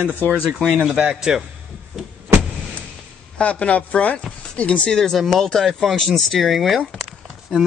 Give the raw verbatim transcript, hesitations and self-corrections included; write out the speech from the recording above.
And the floors are clean in the back too. Hopping up front, you can see there's a multi-function steering wheel. And